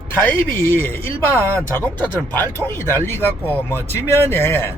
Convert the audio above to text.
타입이 일반 자동차처럼 발통이 달리갖고 뭐 지면에